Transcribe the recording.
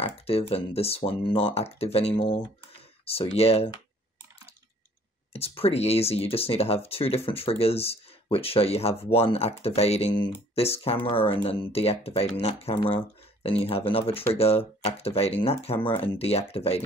active and this one not active anymore. So yeah, it's pretty easy. You just need to have two different triggers, which you have one activating this camera and then deactivating that camera. Then you have another trigger activating that camera and deactivating.